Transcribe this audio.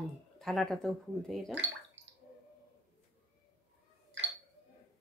থালাটাতেও ফুল দিয়ে দাও।